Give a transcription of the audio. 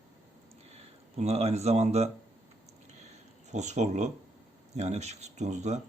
Bunlar aynı zamanda fosforlu. Yani ışık tuttuğunuzda.